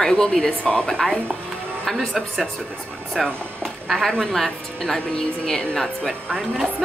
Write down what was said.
It will be this fall, but I'm just obsessed with this one. So I had one left and I've been using it, and that's what I'm gonna smell.